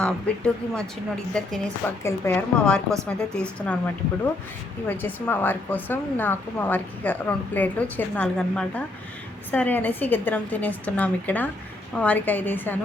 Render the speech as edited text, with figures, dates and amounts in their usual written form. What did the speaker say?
బిట్టుకి మా చిన్నోడు ఇద్దరు తినేసి పక్కకి వెళ్ళిపోయారు. మా వారి కోసం అయితే తీస్తున్నాను అనమాట. ఇప్పుడు ఇవి వచ్చేసి మా వారి కోసం, నాకు మా వారికి 2 ప్లేట్లు చిరునాలుగు అనమాట. సరే అనేసి ఇద్దరం తినేస్తున్నాం ఇక్కడ. మా వారికి 5 వేసాను.